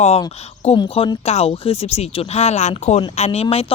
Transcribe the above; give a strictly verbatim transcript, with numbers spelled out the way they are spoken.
อง กลุ่มคนเก่าคือ สิบสี่จุดห้า ล้านคน อันนี้ไม่